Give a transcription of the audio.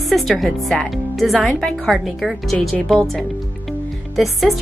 Sisterhood set, designed by cardmaker JJ Bolton. This